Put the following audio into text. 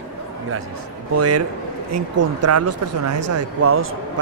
Gracias. Poder encontrar los personajes adecuados.